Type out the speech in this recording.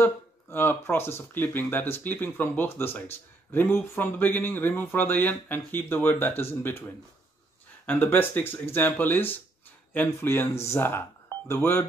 Process of clipping, that is clipping from both the sides. Remove from the beginning, remove from the end, and keep the word that is in between. And the best example is influenza. The word